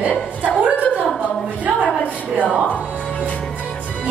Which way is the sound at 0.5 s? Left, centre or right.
Right.